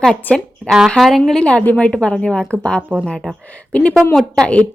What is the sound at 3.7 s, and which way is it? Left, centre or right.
Speech, left.